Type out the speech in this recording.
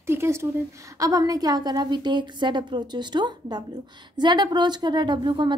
ठीक है स्टूडेंट, अब हमने क्या करा, we take z approaches to w। Z approach कर रहा है w को।